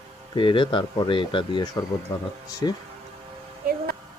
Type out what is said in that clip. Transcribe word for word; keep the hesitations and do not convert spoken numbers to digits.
পেড়ে তারপরে এটা দিয়ে শরবত বানাচ্ছি। এগুলো।